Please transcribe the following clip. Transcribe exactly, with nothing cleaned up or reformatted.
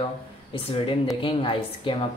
इस वीडियो में देखेंगे गाइस कि हम।